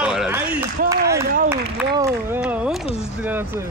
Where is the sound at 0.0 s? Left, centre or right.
Centre.